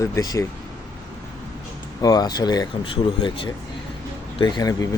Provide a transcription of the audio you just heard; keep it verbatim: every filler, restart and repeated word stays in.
দেশে ও আসলে এখন শুরু হয়েছে। তো এখানে বিভিন্ন।